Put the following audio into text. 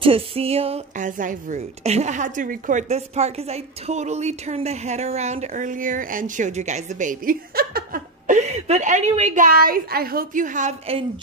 To seal as I root. I had to record this part because I totally turned the head around earlier and showed you guys the baby. But anyway, guys, I hope you have enjoyed.